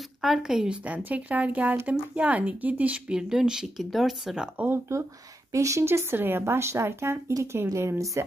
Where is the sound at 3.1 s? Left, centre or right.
Centre.